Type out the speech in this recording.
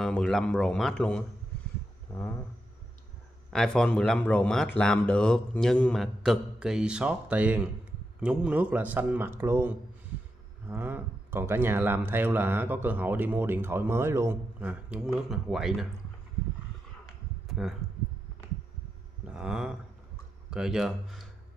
15 Pro Max luôn á. Đó. iPhone 15 Pro Max làm được nhưng mà cực kỳ xót tiền, nhúng nước là xanh mặt luôn. Đó. Còn cả nhà làm theo là có cơ hội đi mua điện thoại mới luôn. Nè, nhúng nước nè, quậy nè. Nè. Đó, ok chưa?